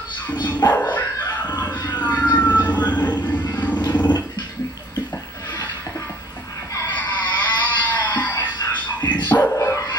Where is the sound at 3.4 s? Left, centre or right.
Left.